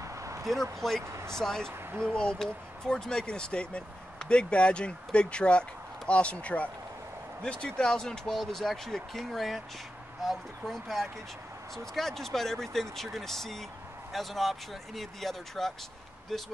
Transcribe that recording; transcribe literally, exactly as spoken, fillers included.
Dinner plate sized blue oval. Ford's making a statement. Big badging, big truck, awesome truck. This two thousand twelve is actually a King Ranch uh, with the chrome package. So it's got just about everything that you're gonna see as an option on any of the other trucks. This